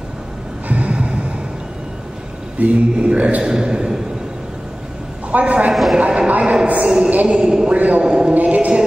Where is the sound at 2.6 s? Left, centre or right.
Right.